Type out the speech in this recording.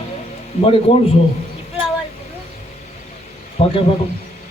મારે કોણ છો? પાકે પાકો.